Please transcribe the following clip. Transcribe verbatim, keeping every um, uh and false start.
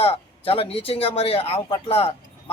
చాలా నీచంగా మరి ఆమె పట్ల.